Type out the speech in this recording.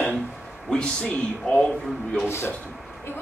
We see all through the Old Testament.